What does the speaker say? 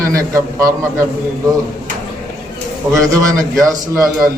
అనే ఫార్మా కంపెనీలో ఒక విధమైన గ్యాస్ లాగా.